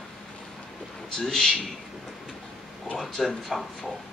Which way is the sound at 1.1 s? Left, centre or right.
Centre.